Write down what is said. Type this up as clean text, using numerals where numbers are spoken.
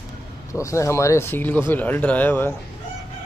तो उसने हमारे असील को फ़िलहाल डराया हुआ है।